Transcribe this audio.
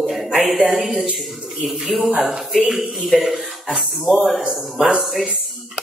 Them, "I tell you the truth, if you have faith even as small as a mustard seed,